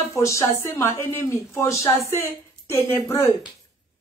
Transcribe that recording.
For chasser my enemy, for chasser ténébreux.